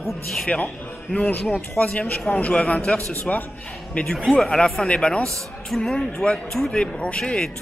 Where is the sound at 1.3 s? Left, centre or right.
Left.